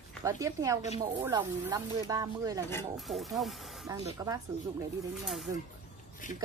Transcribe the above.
Và tiếp theo cái mẫu lồng 50-30 là cái mẫu phổ thông đang được các bác sử dụng để đi đến nhà rừng.